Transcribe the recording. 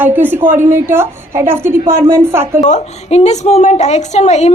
IQAC coordinator, head of the department, faculty. In this moment, I extend my